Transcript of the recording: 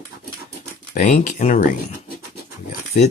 Bank and a ring. We got